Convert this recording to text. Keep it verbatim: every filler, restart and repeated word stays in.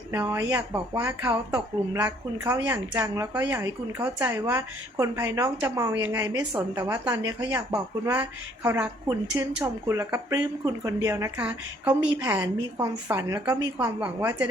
น้อยอยากบอกว่าเขาตกหลุมรักคุณเข้าอย่างจัง แล้วก็อยากให้คุณเข้าใจว่าคนภายนอกจะมองยังไงไม่สน แต่ว่าตอนนี้เขาอยากบอกคุณว่าเขารักคุณชื่นชมคุณแล้วก็ปลื้มคุณคนเดียวนะคะ เขามีแผนมีความฝันแล้วก็มีความหวังว่าจะ